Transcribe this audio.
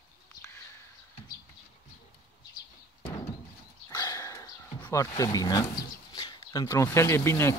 Foarte bine. Într-un fel e bine.